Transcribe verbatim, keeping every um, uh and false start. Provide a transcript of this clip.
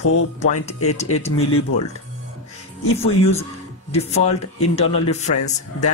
four point eight eight millivolt. If we use default internal reference, then